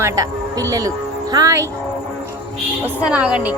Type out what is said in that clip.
మాట పిల్లలు. హాయ్, వస్తాను ఆగండి.